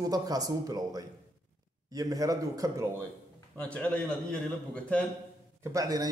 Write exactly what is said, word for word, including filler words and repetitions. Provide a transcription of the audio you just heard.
Dabkaasi u bilowday iyo meheradii uu ka bilowday. Waan jecelaya inaad in yar ila bogataan kabacdina.